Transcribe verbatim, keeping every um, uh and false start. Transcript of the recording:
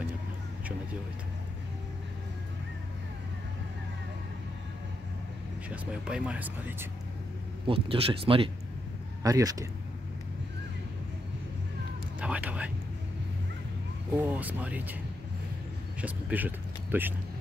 Понятно, что она делает. Сейчас мы ее поймаем, смотрите. Вот, держи, смотри. Орешки. Давай, давай. О, смотрите. Сейчас подбежит, точно.